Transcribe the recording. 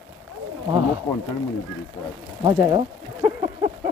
아, 못 본 젊은이들이 있어가지고. 맞아요.